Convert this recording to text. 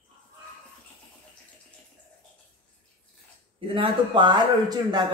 ഇതിനകത്ത് പാലൊഴിച്ചുണ്ടാക്കാം.